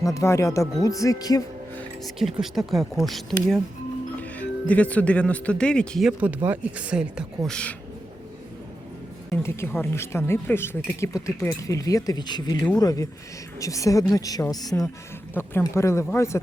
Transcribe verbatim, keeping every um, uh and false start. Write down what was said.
На два ряда гудзиків. Скільки ж таке коштує? дев'ятсот дев'яносто дев'ять, є по два ікс ель також. Такі гарні штани прийшли, такі по типу як вільветові чи велюрові, чи все одночасно. Так прям переливаються.